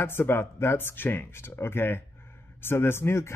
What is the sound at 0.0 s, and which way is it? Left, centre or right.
Speech, left.